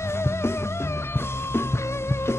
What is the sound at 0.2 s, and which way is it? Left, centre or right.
Music, left.